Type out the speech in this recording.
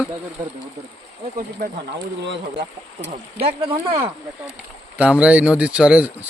তা আমরা এই নদীর চরে।